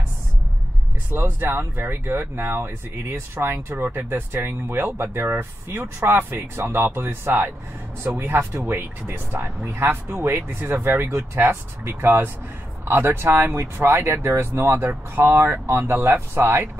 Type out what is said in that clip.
It slows down, very good. Now it is trying to rotate the steering wheel, but there are few traffics on the opposite side. So we have to wait this time. We have to wait. This is a very good test because other time we tried it, there is no other car on the left side.